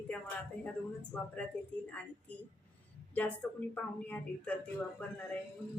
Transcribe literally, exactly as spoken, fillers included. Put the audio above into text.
त्यामुळे आता ह्या दोनच वापरात येतील आणि ती जास्त कोणी पाहुणे आली तर ती वापरणार आहे म्हणून.